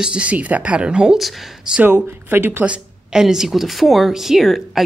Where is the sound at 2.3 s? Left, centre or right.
Right.